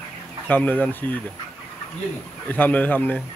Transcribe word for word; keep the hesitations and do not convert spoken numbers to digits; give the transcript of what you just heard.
সামনে যান সিঁড়িটা, এই সামনে সামনে।